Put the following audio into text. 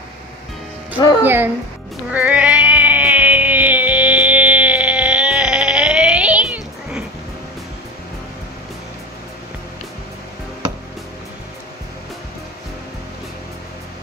Yan.